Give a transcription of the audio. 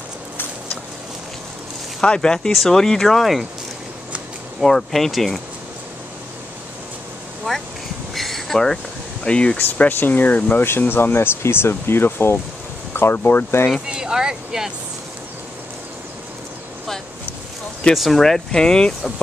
Hi Bethy, so what are you drawing? Or painting? Work. Work? Are you expressing your emotions on this piece of beautiful cardboard thing? Crazy art, yes. But get some red paint, a